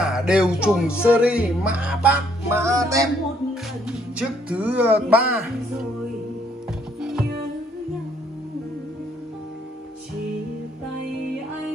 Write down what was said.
Đều trùng series mã bát mã tép. Chiếc thứ ba.